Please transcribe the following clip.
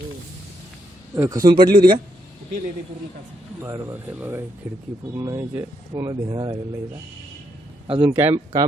खसून पडली होती का? बरं बरं. हे बघा, ही खिडकी पूर्ण याचे पूर्ण धिंगाणा झालेला आहे इथं. अजून काय काम.